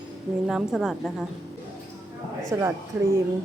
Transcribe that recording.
มีน้ำสลัดนะคะ สลัดครีม